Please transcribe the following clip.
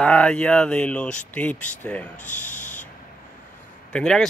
Batalla de los tipsters. Tendría que